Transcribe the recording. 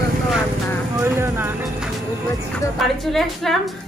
হইলো না। বাড়ি চলে আসলাম।